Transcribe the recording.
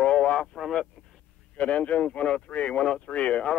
Roll off from it. Good engines, 103, 103.